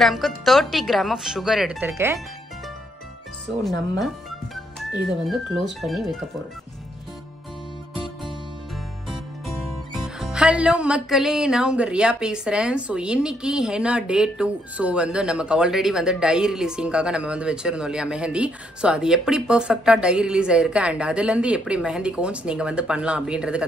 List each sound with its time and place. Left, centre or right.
0.0 s speech: centre
4.7 s speech: centre
9.1 s speech: centre